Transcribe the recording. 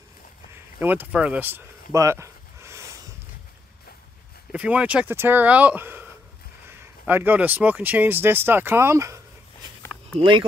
It went the furthest. But if you want to check the Terror out, I'd go to smokinchainsdisc.com. Link